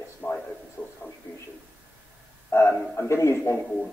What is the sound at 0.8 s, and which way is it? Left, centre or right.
Speech, centre.